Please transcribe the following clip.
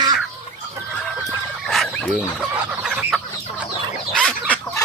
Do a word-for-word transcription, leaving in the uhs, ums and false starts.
Yun.